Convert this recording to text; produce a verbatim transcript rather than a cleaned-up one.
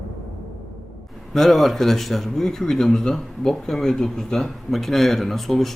Merhaba arkadaşlar. Bugünkü videomuzda Bobcam V dokuzda makine ayarı nasıl.